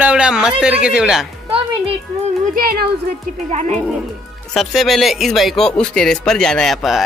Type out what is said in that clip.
उड़ा उड़ा, मस्त तरीके से उड़ा। 2 मिनट, मुझे ना उस गच्ची पे जाना है पहले। सबसे पहले इस भाई को उस टेरेस पर जाना है।